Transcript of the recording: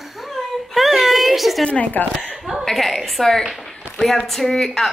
Hi. She's doing makeup. Okay, so we have two.